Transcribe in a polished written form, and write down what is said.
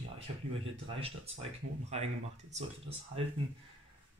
Ja, ich habe lieber hier 3 statt 2 Knoten reingemacht. Jetzt sollte das halten.